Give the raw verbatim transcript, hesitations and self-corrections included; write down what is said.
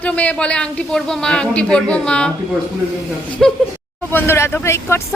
মেয়ে বলে আংটি পরবো মা, আংটি পরবো মা। বন্ধুরা, তোমরা এই কট।